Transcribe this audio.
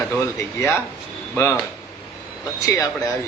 ઢોલ થઈ ગયા બંધ. પછી આપણે આવી.